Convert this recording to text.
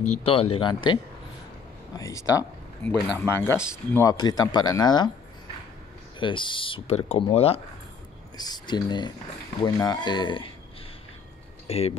Bonito, elegante. Ahí está. Buenas mangas, no aprietan para nada. Es súper cómoda. Tiene buena.